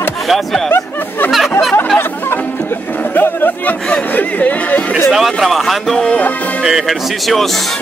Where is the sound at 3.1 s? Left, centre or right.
Left.